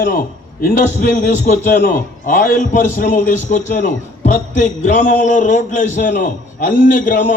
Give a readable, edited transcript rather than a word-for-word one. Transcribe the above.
ఇండస్ట్రీలు తీసుకొచ్చాను, ఆయిల్ పరిశ్రమలు తీసుకొచ్చాను, ప్రతి గ్రామంలో రోడ్లు వేసాను, అన్ని గ్రామాలు.